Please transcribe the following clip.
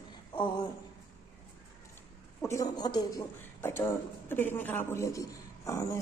और उठी तो मैं बहुत देर की हूँ, बट तबीयत इतनी ख़राब हो रही है कि मैं।